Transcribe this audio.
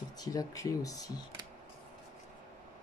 Sorti la clé aussi.